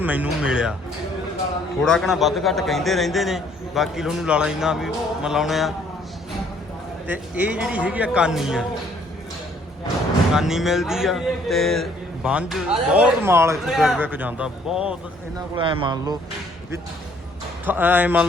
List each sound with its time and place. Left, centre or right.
0.0 s a man's voice: centre
1.8 s a man's voice: centre
7.1 s a man's voice: centre
10.3 s a man's voice: centre
15.4 s speech: centre
17.7 s speech: centre